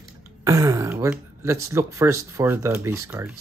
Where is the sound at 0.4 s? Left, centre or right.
Centre.